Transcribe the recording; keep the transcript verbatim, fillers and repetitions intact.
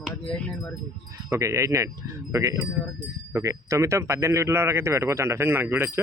మనకి eight nine వరకు. Okay, eight nine, okay. తొమ్మిది వరకు. ఓకే, తొమ్మిది తొమ్మిది పద్దెనిమిది లీటర్ల వరకు అయితే పెట్టుకోవచ్చు అంట ఫ్రెండ్స్, మనకి చూడొచ్చు.